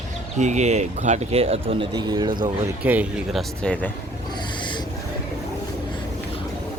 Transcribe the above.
ಹೀಗೆ ಘಾಟ್ಗೆ ಅಥವಾ ನದಿಗೆ ಇಳಿದು ಹೋಗೋದಕ್ಕೆ ಹೀಗೆ ರಸ್ತೆ ಇದೆ.